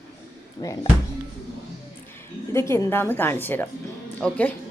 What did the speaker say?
വേണ്ട, ഇതൊക്കെ എന്താണെന്ന് കാണിച്ചു തരാം. ഓക്കെ.